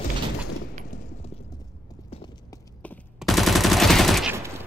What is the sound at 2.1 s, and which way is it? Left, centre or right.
Clip-clop, centre.